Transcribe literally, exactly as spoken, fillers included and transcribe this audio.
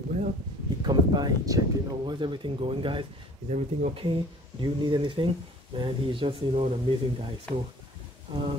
Well, he comes by, he checks, you know, how's everything going, guys? Is everything okay? Do you need anything? Man, he's just, you know, an amazing guy. So, um,